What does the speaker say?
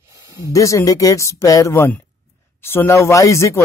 This indicates pair 1. So now y is equal